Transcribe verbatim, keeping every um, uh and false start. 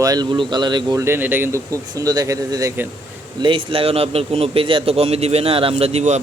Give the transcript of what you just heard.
Royal blue কালারে golden, এটা কিন্তু খুব সুন্দর দেখাইতেছে। দেখেন লেস লাগানো, আপনার কোনো পেজে এত কমে দিবে না, আর আমরা দিব।